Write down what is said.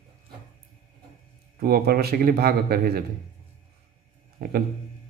Two অপর পাশে গেলে ভাগ আকার হয়ে যাবে। এখন।